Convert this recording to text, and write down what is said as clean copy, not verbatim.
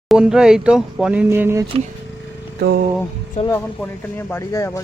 বন্ধুরা এই তো পনির নিয়ে নিয়েছি। তো চলো এখন পনিরটা নিয়ে বাড়ি যাই আবার।